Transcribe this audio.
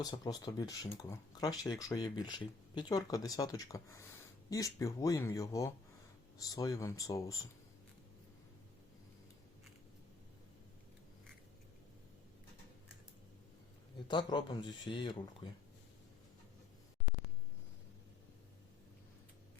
Просто більшенького. Краще, якщо є більший. П'ятерка, десяточка. І шпігуємо його соєвим соусом. І так робимо зі всією рулькою.